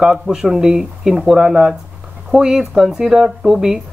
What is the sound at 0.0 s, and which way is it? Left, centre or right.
Speech, centre.